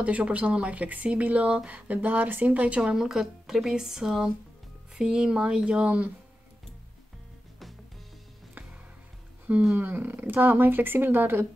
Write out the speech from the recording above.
Ești o persoană mai flexibilă, dar simt aici mai mult că trebuie să fii mai, da, mai flexibil, dar